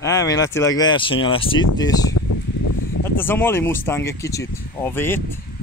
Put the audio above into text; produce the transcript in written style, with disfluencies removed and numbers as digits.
Elméletileg versenye lesz itt, és hát ez a Mali Mustang egy kicsit avét.